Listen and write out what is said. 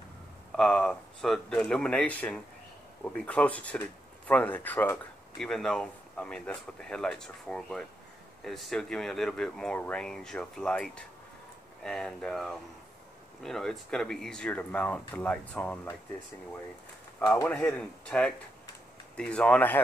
So the illumination will be closer to the front of the truck, even though, I mean, that's what the headlights are for, but it's still giving a little bit more range of light, and you know, it's going to be easier to mount the lights on like this anyway. I went ahead and tacked these on. I have